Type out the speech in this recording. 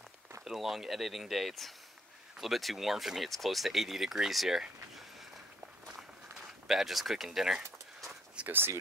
Been a long editing day. It's a little bit too warm for me. It's close to 80 degrees here. Badger's cooking dinner. Let's go see what